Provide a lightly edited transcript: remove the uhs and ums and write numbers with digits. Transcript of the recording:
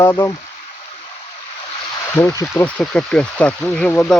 Рядом. Короче, просто капець. Так, ну вже вода.